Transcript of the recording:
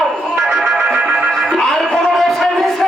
আর কোনো ব্যবসায়ী নেই।